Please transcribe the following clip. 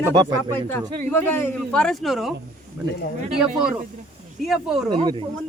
ಇವಾಗ ಫಾರೆಸ್ಟ್ನವರು, DFO ಅವರು ಒಂದು.